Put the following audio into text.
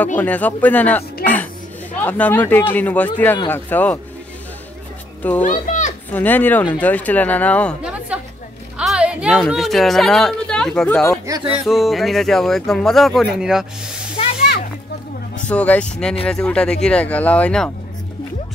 यहाँ सबैजना आफ्नो आफ्नो टेक लिनु बसिराख्नु भएको छ हो। सो यहाँनिर हुनुहुन्छ स्टेला नाना हो, यहाँ हुनुहुन्छ स्टेला नाना, दिपक दा हो। सो यहाँनिर चाहिँ अब एकदम मजाको यहाँनिर। सो गाइस यहाँनिर चाहिँ उल्टा देखिरहेको होला होइन।